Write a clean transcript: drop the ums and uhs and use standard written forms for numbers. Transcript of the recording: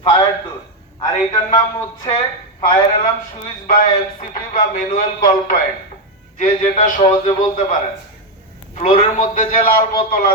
Fire ডোর। আর এটার নাম হচ্ছে fire alarm switch বা এমসিপি বা manual call point, যে যেটা সহজে বলতে পারেন। ফ্লোরের মধ্যে যে লাল বোতল।